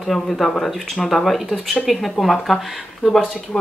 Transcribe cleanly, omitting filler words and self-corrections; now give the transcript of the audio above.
To ja mówię, dobra dziewczyno, dawaj. I to jest przepiękna pomadka. Zobaczcie, jaki